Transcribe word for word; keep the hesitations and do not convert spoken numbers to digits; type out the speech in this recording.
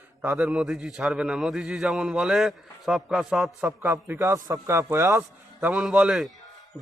তাদের মোদিজি ছাড়বে না। মোদিজি যেমন বলে সবকা সাথ সবকা বিকাশ সবকা প্রয়াস, তেমন বলে।